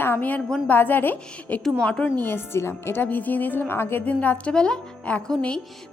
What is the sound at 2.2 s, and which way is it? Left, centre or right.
A woman's voice, left.